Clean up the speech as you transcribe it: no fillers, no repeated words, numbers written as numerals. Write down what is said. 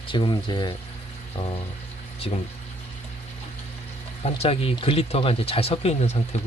지금 이제 지금 반짝이 글리터가 이제 잘 섞여 있는 상태고요.